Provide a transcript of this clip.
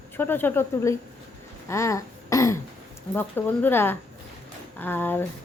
ছোট ছোট তুলি। হ্যাঁ ভক্ত বন্ধুরা, আর।